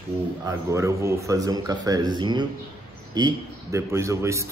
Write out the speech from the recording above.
Agora eu vou fazer um cafezinho e depois eu vou estudar.